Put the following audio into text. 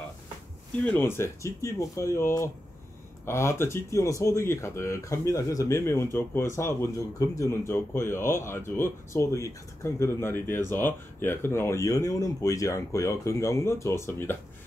띠별 운세 GT 볼까요? 아, 또 GT오는 소득이 가득합니다. 그래서 매매운 좋고 사업운 좋고 금전운 좋고요. 아주 소득이 가득한 그런 날이 돼서, 예, 그러나 오늘 연애운은 보이지 않고요. 건강운은 좋습니다.